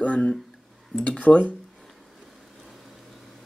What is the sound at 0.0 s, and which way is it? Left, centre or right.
Speech, left.